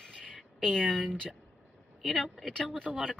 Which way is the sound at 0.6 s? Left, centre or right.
Centre.